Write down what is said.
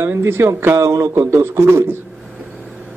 Bendición, cada uno con dos curules.